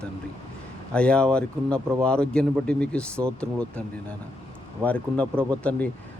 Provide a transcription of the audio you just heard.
తండ్రి. అయ్యా, వారికి ఉన్న ప్రభు ఆరోగ్యాన్ని బట్టి మీకు స్తోత్రములు తండ్రి నాయన. వారికి ఉన్న ప్రభు తండ్రి.